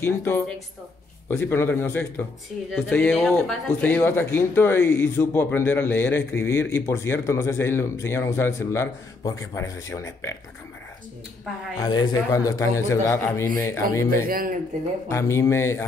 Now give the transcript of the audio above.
Quinto. Sexto. Pues sí, pero no terminó sexto. Sí, usted llegó hasta quinto y supo aprender a leer, a escribir. Y por cierto, no sé si ahí le enseñaron a usar el celular, porque parece ser una experta, camarada. Sí. A veces cuando está en el celular, a mí me.